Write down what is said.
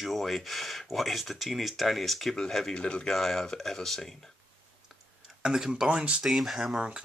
Joy what is the teeniest, tiniest, kibble-heavy little guy I've ever seen. And the combined Steamhammer and